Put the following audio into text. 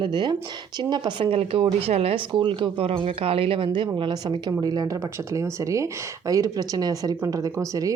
சின்ன பசங்களுக்கு ஒடிஷாவில் ஸ்கூலுக்கு போகிறவங்க காலையில் வந்து அவங்களால சமைக்க முடியலன்ற பட்சத்துலேயும் சரி, வயிறு பிரச்சனையை சரி பண்ணுறதுக்கும் சரி.